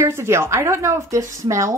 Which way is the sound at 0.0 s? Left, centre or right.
Right.